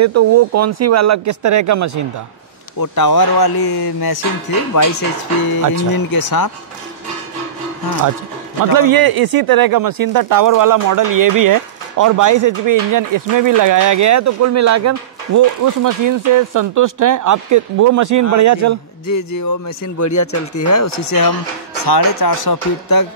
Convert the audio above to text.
तो वो कौन सी वाला, किस तरह का मशीन था? वो टावर वाली मशीन थी, 22 HP engine के साथ। हाँ। अच्छा, मतलब ये इसी तरह का मशीन था, टावर वाला मॉडल ये भी है और 22 HP engine इसमें भी लगाया गया है। तो कुल मिलाकर वो उस मशीन से संतुष्ट हैं आपके, वो मशीन बढ़िया चल? जी जी, वो मशीन बढ़िया चलती है। उसी से हम 450 फीट तक।